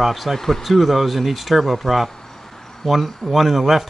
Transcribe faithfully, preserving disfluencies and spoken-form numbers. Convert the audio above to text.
I put two of those in each turboprop, one, one in the left.